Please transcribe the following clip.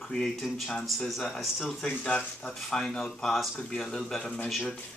Creating chances. I still think that that final pass could be a little better measured.